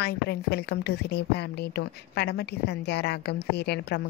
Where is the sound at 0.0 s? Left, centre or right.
Left.